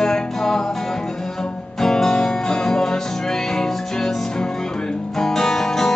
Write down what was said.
Path up the hill, and the monastery's just a ruin.